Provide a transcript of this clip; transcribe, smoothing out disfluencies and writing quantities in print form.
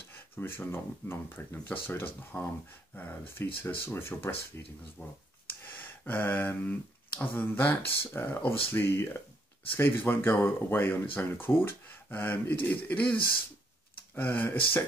from if you're not non-pregnant, just so it doesn't harm the fetus, or if you're breastfeeding as well. Other than that, obviously, scabies won't go away on its own accord. It is a